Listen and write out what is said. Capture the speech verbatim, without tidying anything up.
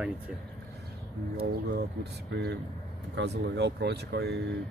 Inicijativa. I ovoga puta se pri, pokazalo i ovo proleće kao i